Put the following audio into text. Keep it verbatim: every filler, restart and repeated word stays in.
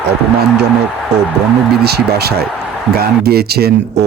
অপমানজনক ও বর্ণবিদ্বেষী ভাষায় গান গেয়েছেন ও।